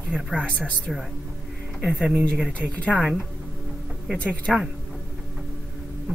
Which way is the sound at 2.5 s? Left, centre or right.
Left.